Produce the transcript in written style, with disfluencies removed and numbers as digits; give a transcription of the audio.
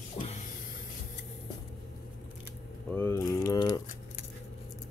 Other than that,